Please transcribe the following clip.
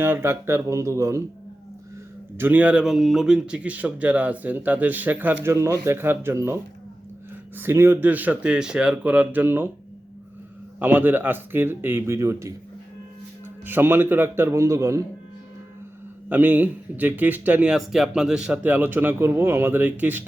Doctor বন্ধুগণ, junior এবং নবীন চিকিৎসক যারা আছেন তাদের শেখার জন্য, দেখার জন্য, সিনিয়রদের সাথে শেয়ার করার জন্য আমাদের আজকের এই ভিডিওটি। সম্মানিত ডাক্তার বন্ধুগণ, আমি যে কেসটা নিয়ে আজকে আপনাদের সাথে আলোচনা করব, আমাদের এই কেসটা।